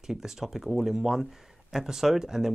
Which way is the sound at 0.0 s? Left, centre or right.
Centre.